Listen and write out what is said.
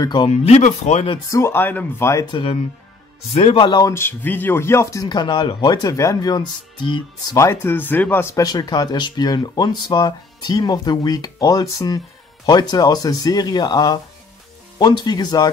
Willkommen, liebe Freunde, zu einem weiteren Silber Lounge Video hier auf diesem Kanal. Heute werden wir uns die zweite Silber Special Card erspielen, und zwar Team of the Week Olsen, heute aus der Serie A. Und wie gesagt,